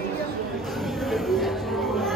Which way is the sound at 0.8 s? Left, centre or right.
Centre.